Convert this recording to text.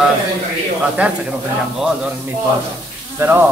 La terza che non prendiamo gol, ora non mi ricordo. Però.